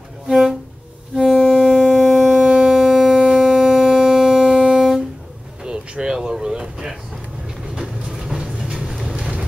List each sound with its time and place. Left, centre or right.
0.3 s music: centre
5.6 s a sound: right
7.8 s train: centre
8.8 s vehicle: centre